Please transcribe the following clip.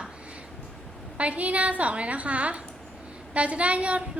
ไปที่หน้า 2 เลยนะคะ เราจะได้ยอด